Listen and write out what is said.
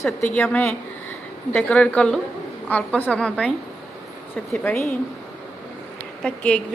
ସେତିକି ଆମେ ଡେକୋରେଟ୍ କଲୁ ଅଳ୍ପ ସମୟ ପାଇଁ, ସେଥିପାଇଁ ତା କେକ୍।